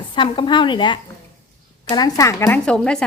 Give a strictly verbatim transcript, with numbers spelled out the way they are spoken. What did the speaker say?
ซ้ำกับเฮานี่แหละ กำลังสั่งกำลังสมได้.